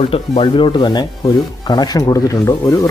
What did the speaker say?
ബൾബിലോട്ട് തന്നെ ഒരു കണക്ഷൻ കൊടുത്തിട്ടുണ്ട്. ഒരു